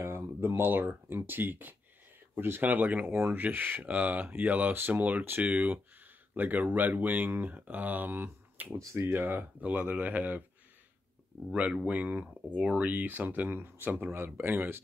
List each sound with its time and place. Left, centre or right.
0.0 s speech: right
8.7 s speech: right
11.7 s speech: centre